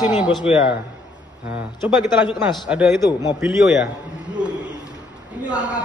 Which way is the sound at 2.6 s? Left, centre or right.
Centre.